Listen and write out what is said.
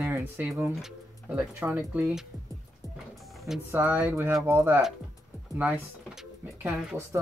There and save them electronically. Inside we have all that nice mechanical stuff.